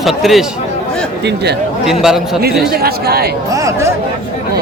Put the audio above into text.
36। তিনটে। 3 12 36। ঘাস খায়।